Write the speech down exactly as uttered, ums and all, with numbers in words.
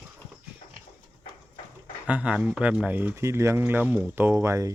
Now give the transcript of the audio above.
อาหารแบบไหนที่เลี้ยงแล้วหมูโตไว